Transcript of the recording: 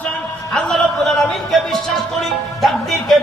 আল্লাহ রাব্বুল আলামিনকে বিশ্বাস করি, তাকদীরকে।